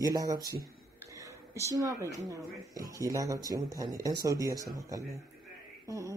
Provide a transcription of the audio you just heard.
Yi Larabci. Shi ma ban iya ba. Ki Larabci, mutane 'yan Saudiya suna kallon.